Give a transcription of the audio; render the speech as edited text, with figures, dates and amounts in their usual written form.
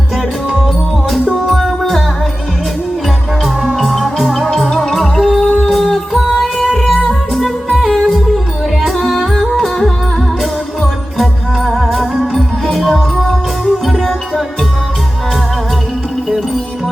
จะรู้ตัวไหม ละน้อง ไฟ รักจนเต็ม รัก โดนมนต์คาถา ให้หลง รักจนงมงายเธอมีม